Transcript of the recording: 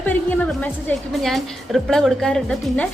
പേർക്ക് ഇങ്ങനെ മെസ്സേജ് അയക്കുമ്പോൾ ഞാൻ റിപ്ലൈ കൊടുക്കാറുണ്ട്. പിന്നെ.